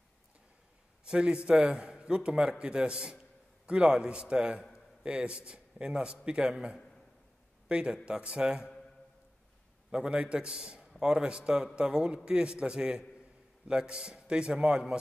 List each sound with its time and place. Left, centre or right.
1.0 s a man's voice: centre
9.8 s a man's voice: centre